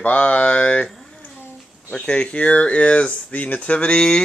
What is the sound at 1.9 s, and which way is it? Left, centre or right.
Speech, centre.